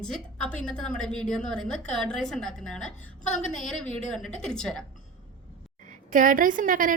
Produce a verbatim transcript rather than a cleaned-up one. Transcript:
അപ്പോൾ ഇന്നത്തെ നമ്മുടെ വീഡിയോ എന്ന് പറയുന്നത് കേർഡ് റൈസ് ഉണ്ടാക്കുന്നതാണ്. അപ്പോൾ നമുക്ക് നേരെ വീഡിയോ കണ്ടിട്ട് തിരിച്ചു വരാം. കേർഡ് റൈസ് ഉണ്ടാക്കാനായിട്ട്.